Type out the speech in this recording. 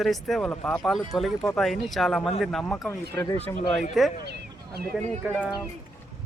ఆచరిస్తే వాళ్ళ పాపాలు తొలగిపోతాయని చాలామంది నమ్మకం ఈ ప్రదేశంలో అయితే. అందుకని ఇక్కడ.